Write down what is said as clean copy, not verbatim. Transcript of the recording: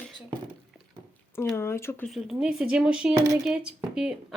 Ya çok üzüldüm. Neyse Cemoş'un yanına geç. Bir.